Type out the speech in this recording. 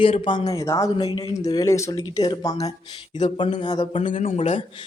இருப்பாங்க. ஏதாவது நொய் நொய்னு இந்த வேலையை சொல்லிக்கிட்டே இருப்பாங்க. இதை பண்ணுங்க அதை பண்ணுங்கன்னு உங்களை.